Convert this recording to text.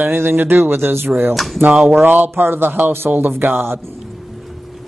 Anything to do with Israel. No, we're all part of the household of God.